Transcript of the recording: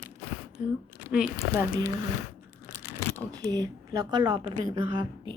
นี่แบบนี้นะคะ โอเค แล้วก็รอแป๊บหนึ่งนะครับนี่